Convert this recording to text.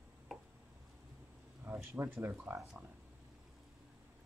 She went to their class on it.